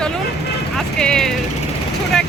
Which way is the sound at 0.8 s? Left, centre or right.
Centre.